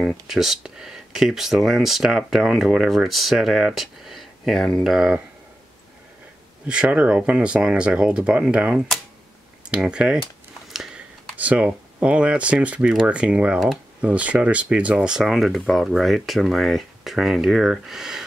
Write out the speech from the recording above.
Just keeps the lens stop down to whatever it's set at, and shutter open as long as I hold the button down. Okay, so all that seems to be working well. Those shutter speeds all sounded about right to my trained ear.